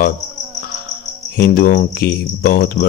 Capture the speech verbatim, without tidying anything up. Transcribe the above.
हिंदुओं की बहुत।